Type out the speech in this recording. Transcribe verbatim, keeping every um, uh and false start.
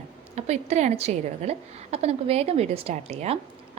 അപ്പോൾ ഇത്രയാണ് ചേരുവകൾ. അപ്പോൾ നമുക്ക് വേഗം വീഡിയോ സ്റ്റാർട്ട് ചെയ്യാം.